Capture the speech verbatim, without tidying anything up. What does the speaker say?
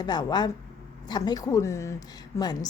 แบบว่า ทำให้คุณ เหมือน